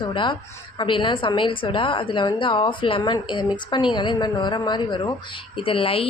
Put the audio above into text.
Soda, அப்படி இல்லைனா சமையல் சோடா, அதில் வந்து ஆஃப் லெமன், இதை மிக்ஸ் பண்ணிங்கனாலே இந்த மாதிரி நுர மாதிரி வரும். இதை.